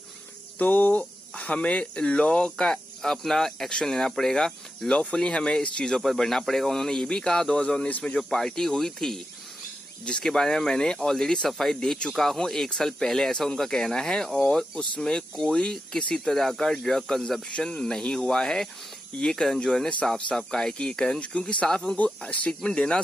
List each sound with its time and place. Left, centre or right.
0.6 s speech: left; by 4.6 s centre
4.8 s speech: centre
6.0 s speech: centre
10.2 s speech: centre
17.5 s speech: centre
21.4 s speech: left
21.9 s speech: left
22.5 s speech: centre